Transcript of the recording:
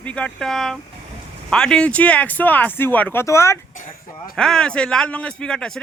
স্পিকারটা 8 ইঞ্চি 180 watt. কত watt? হ্যাঁ, সেই লাল রঙের স্পিকারটা। সেটা।